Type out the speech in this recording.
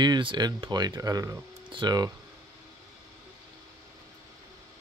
Use endpoint, I don't know. So.